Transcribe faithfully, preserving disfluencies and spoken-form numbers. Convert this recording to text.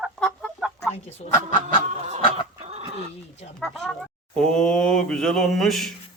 Hangisi olsa da yiyor baksana. İyi iyi canım, bir şey olmaz. Oo, güzel olmuş.